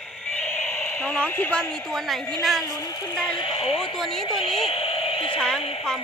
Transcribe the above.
น้องๆคิดว่ามีตัวไหนที่น่าลุ้นขึ้นได้หรือเปล่าโอ้ตัวนี้ตัวนี้พี่ช้างมีความ